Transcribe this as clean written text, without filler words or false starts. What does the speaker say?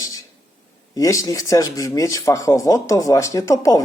Jeśli chcesz brzmieć fachowo, to właśnie to powiedz.